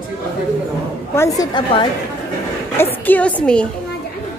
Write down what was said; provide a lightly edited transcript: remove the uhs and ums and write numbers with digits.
One seat apart. Excuse me.